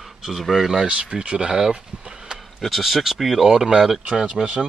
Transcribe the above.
This is a very nice feature to have. It's a 6-speed automatic transmission.